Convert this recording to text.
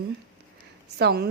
2